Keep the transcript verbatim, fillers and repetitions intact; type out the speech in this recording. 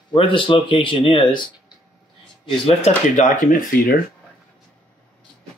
Where this location is, is lift up your document feeder.